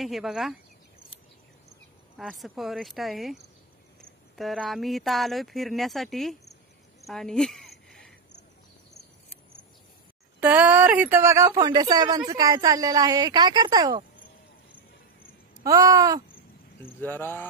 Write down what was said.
हे बघा, असं फॉरेस्ट आहे. तर आम्ही इथं आलोय फिरण्यासाठी आणि तर इथं बघा फोंडे साहेबांचं काय चाललेलं आहे. काय करताय हो? हो. जरा.